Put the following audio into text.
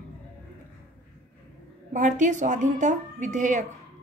भारतीय स्वाधीनता विधेयक।